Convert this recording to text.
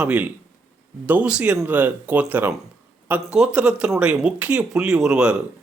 தௌசி என்ற கோத்திரம், அக்கோத்திரத்தினுடைய முக்கிய புள்ளி ஒருவர்.